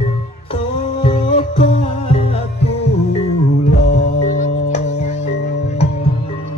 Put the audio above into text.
Tobat kula.